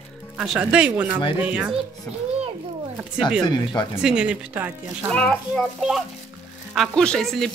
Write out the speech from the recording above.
Așa, dă-i una lui Lea. Da, ține-le toate. Ține-le pe toate, așa. Acuș să le.